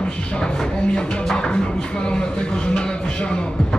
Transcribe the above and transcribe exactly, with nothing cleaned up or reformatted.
Się szalą. Omijam prawo, jakbym robił slalom, dlatego że na lewo siano.